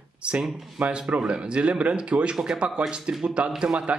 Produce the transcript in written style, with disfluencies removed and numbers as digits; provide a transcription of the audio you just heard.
Sem mais problemas. E lembrando que hoje qualquer pacote tributado tem uma taxa